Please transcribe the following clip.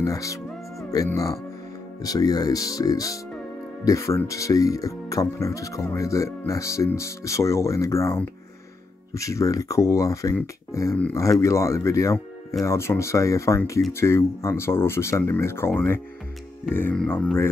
Nests in that. So yeah, it's different to see a Camponotus colony that nests in soil in the ground, which is really cool, I think. I hope you like the video. I just want to say a thank you to Ants R Us for sending me this colony. I'm